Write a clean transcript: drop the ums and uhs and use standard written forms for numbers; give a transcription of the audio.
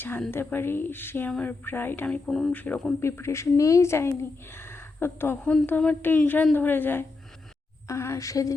জানতে পারি সে আমার ব্রাইড, আমি কোনো সেরকম প্রিপারেশন নিয়েই যাইনি। তো তখন তো আমার টেনশান ধরে যায়। আর সেদিন।